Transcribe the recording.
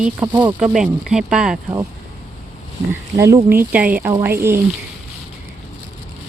นี้ข้าวโพดก็แบ่งให้ป้าเขา นะและลูกนี้ใจเอาไว้เอง